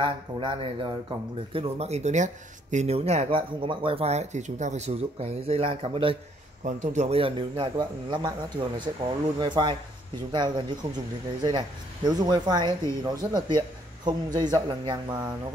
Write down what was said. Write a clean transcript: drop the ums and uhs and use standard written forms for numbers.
Cổng LAN này là cổng để kết nối mạng internet. Thì nếu nhà các bạn không có mạng wifi ấy, thì chúng ta phải sử dụng cái dây LAN cắm ở đây. Còn thông thường bây giờ nếu nhà các bạn lắp mạng thường là sẽ có luôn wifi thì chúng ta gần như không dùng đến cái dây này. Nếu dùng wifi ấy, thì nó rất là tiện, không dây dợ lằng nhằng mà nó.